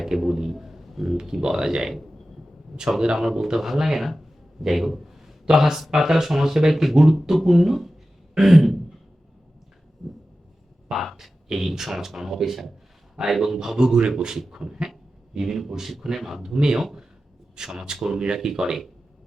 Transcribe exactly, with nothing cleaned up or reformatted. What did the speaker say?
বলি, কি বলা যায়, শব্দটা আমার বলতে ভালো লাগে না, যাই হোক। তো হাসপাতাল সমাজসেবা একটি গুরুত্বপূর্ণ পাঠ এই সমাজকর্ম পেশা। এবং ভবঘুরে প্রশিক্ষণ, হ্যাঁ, বিভিন্ন প্রশিক্ষণের মাধ্যমেও সমাজকর্মীরা কি করে?